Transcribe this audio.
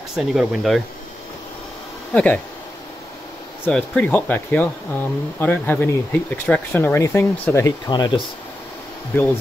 And you got a window. Okay, so it's pretty hot back here. I don't have any heat extraction or anything, so the heat kind of just builds